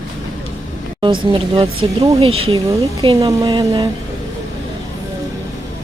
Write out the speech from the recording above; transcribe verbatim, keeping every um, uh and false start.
Розмір двадцять два, ще й великий на мене.